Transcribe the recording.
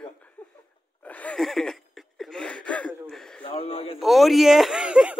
और ये।